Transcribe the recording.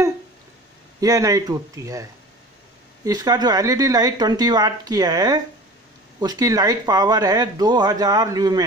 ये नहीं टूटती है। इसका जो LED light 20 वाट की है उसकी लाइट पावर है 2000 ल्यूमेन।